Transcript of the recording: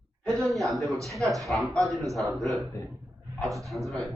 회전이 안 되고 채가 잘 안 빠지는 사람들 네. 아주 단순하게.